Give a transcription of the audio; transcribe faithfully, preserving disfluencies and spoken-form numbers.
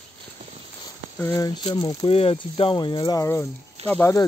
Ẹ ṣe mọ̀ pé ẹ ti dá wọn yẹn láàárọ̀ ni. Tá bá dẹ̀.